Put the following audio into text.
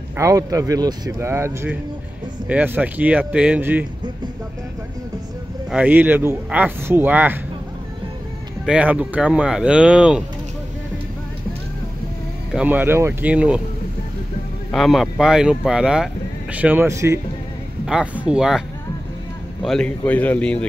Alta velocidade. Essa aqui atende a ilha do Afuá, terra do camarão. Camarão aqui no Amapá e no Pará chama-se Afuá. Olha que coisa linda.